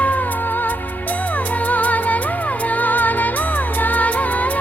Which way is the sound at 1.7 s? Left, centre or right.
Left.